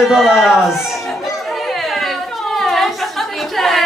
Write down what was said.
Do nas! Cześć!